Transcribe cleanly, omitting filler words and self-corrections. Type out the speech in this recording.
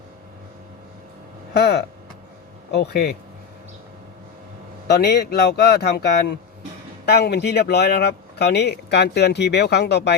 5 โอเค ตอนนี้เราก็ทำการ ตั้งเป็นที่เรียบร้อยแล้วครับ คราวนี้การเตือน T-belt ครั้งต่อไป